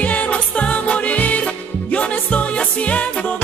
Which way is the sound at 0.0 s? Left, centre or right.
Left.